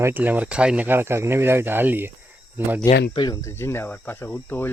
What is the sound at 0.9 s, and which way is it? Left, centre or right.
Speech, right.